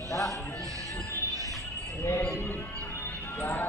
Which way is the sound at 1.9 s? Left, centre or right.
Left.